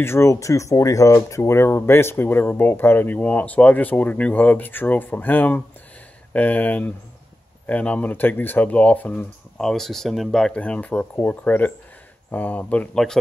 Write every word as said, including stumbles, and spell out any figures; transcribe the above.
Drilled two forty hub to whatever, basically whatever bolt pattern you want. So I just ordered new hubs drilled from him, and and I'm gonna take these hubs off and obviously send them back to him for a core credit. Uh, but like I said,